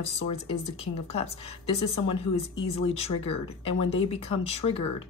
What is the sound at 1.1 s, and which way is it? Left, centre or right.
Speech, centre.